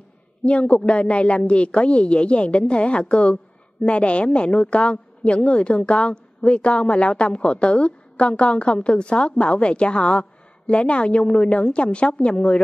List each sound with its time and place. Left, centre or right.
0.5 s a woman's voice: left